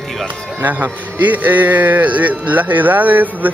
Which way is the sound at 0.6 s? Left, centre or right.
Right.